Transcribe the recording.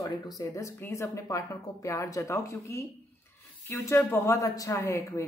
Sorry to say this, please अपने partner को प्यार जताओ, क्योंकि फ्यूचर बहुत अच्छा है।